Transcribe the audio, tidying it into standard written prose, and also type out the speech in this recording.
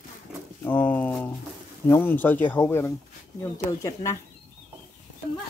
អូខ្ញុំមិនសូវចេះហូបទេហ្នឹង ខ្ញុំចូលចិត្តណាស់។